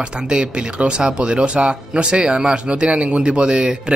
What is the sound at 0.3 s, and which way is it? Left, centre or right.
Speech, right.